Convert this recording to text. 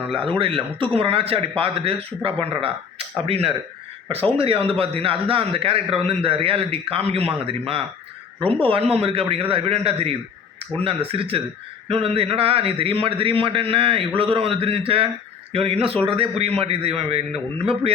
அது கூட இல்லை. முத்துக்குமரனாச்சும் அப்படி பார்த்துட்டு சூப்பராக பண்ணுறடா அப்படின்னாரு. பட் சௌந்தர்யா வந்து பார்த்தீங்கன்னா அதுதான் அந்த கேரக்டரை வந்து இந்த ரியாலிட்டி காமிக்குமாங்க தெரியுமா? ரொம்ப வன்மம் இருக்குது அப்படிங்கிறது எவிடெண்ட்டாக தெரியுது. ஒன்று அந்த சிரிச்சது, இன்னொன்று வந்து என்னடா நீ தெரிய மாட்டேன்னு இவ்வளோ தூரம் வந்து தெரிஞ்சிட்ட, இவனுக்கு இன்னும் சொல்கிறதே புரிய மாட்டேங்குது, இவன் இன்னும் ஒன்றுமே புரிய.